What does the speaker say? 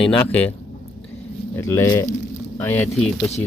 નાખે એટલે અહીંયાથી પછી.